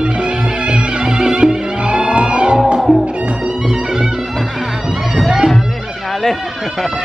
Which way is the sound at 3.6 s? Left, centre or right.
Right.